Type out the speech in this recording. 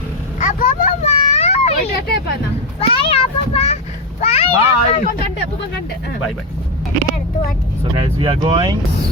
Bye. Bye. Bye bye. So guys, we are going.